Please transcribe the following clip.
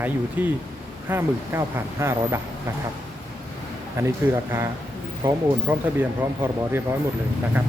ายอยู่ที่ 59,500 บาทนะครับ อันนี้คือราคาพร้อมโอนพร้อมทะเบียนพร้อมพรบเรียบร้อยหมดเลยนะครับ